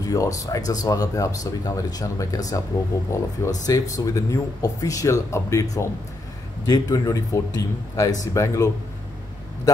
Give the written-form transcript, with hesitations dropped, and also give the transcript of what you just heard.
जी और स्वैग से स्वागत है आप सभी का मेरे चैनल में। कैसे आप लोग हो? All of you are safe. So with the new official update from GATE 2024 team IISc Bangalore.